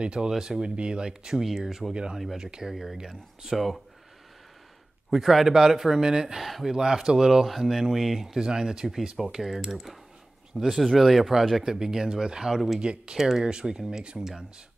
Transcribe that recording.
They told us it would be like 2 years we'll get a Honeybadger carrier again. So we cried about it for a minute, we laughed a little, and then we designed the two-piece bolt carrier group. So this is really a project that begins with how do we get carriers so we can make some guns.